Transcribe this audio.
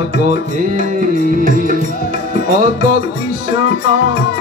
জগতে। ওগো কৃষ্ণ।